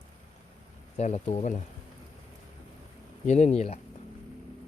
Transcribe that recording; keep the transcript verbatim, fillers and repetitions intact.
แต่ละตัวมันนะ อยู่ในนี่แหละ